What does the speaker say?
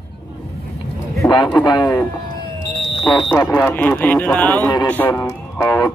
बाएं से बाएं कैच का प्रयास, लेकिन पकड़े गए रेडर और।